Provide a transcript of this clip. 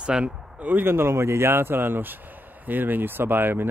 Aztán úgy gondolom, hogy egy általános érvényű szabály, ami